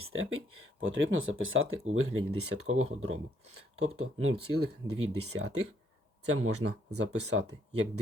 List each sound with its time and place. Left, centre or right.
0.0 s speech: right